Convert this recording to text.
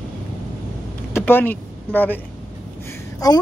The bunny rabbit. I